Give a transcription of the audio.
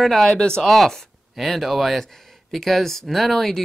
IBIS off and OIS, because not only do